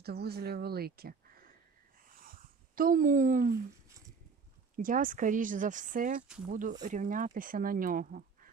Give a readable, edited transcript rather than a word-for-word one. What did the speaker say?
Вузлі великі. Тому я, скоріш за все, буду рівнятися на нього.